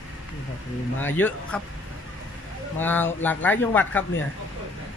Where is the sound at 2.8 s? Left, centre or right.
Centre.